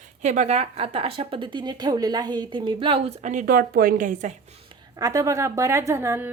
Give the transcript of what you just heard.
हे बघा, आता अशा पद्धतीने ठेवलेलं आहे इथे मी ब्लाऊज आणि डॉट पॉईंट घ्यायचा आहे. आता बघा, बऱ्याच जणांना.